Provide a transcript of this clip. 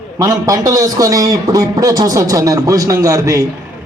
మనం పంటలు వేసుకొని ఇప్పుడే చూసి వచ్చాను నేను భూషణం గారిది.